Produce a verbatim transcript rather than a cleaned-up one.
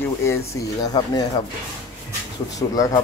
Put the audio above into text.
เอ สี่ นะครับเนี่ยครับ สุดๆแล้วครับ